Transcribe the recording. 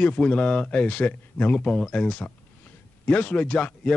Fiefoɔ nyinaa ɛrehyɛ Nyankopɔn nsa. Yɛn soro Agya, yɛ.